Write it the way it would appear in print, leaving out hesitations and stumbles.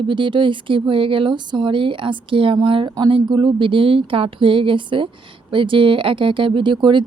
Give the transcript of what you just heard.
ভিডিওটা স্কিপ হয়ে গেল, সরি। আজকে আমার অনেকগুলো ভিডিওই কাট হয়ে গেছে, ওই যে একা একা ভিডিও করি।